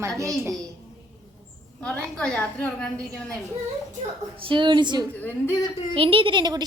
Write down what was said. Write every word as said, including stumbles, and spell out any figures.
ഉറങ്ങിക്കോ, രാത്രി ഉറങ്ങാണ്ടിരിക്കണമെന്നേ ഉള്ളൂ. ക്ഷീണിച്ചു. എന്ത് ചെയ്തിട്ട്? എന്ത് ചെയ്തിട്ട് എന്റെ കുട്ടി?